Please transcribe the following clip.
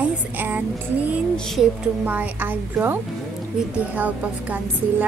Nice and clean shape to my eyebrow with the help of concealer.